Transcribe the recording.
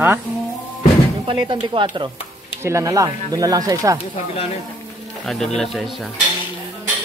Ha? Yung palitan di 4. Sila na lang. Doon na lang sa isa. Ah, doon lang sa isa.